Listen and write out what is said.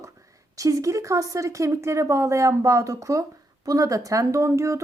Çizgili kasları kemiklere bağlayan bağ doku, buna da tendon diyorduk.